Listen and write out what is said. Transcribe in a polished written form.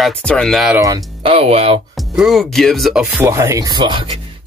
Got to turn that on. Oh well, who gives a flying fuck?